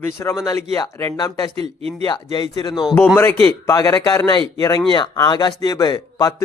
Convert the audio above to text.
വിശ്രമം നൽകിയ രണ്ടാം ടെസ്റ്റിൽ ഇന്ത്യ ജയിച്ചിരുന്നു. ബുംറയ്ക്ക് പകരക്കാരനായി ഇറങ്ങിയ ആകാശ് ദീപ് 10